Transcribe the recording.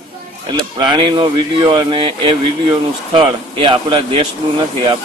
એટલે પ્રાણીનો વિડીયો અને એ વિડીયોનું સ્થળ એ આપણા દેશનું નથી.